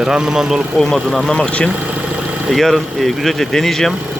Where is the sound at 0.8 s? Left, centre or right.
Centre.